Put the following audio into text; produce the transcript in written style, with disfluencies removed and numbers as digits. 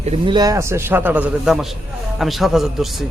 এটা মিলায় আছে 7-8 হাজারের দাম আসে, আমি 7,000 ধরছি।